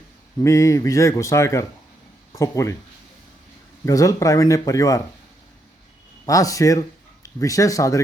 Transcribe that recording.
मी विजय घोसाळकर, खोपोली. गझल प्रावीण्य परिवार 5 शेर विशेष सादर.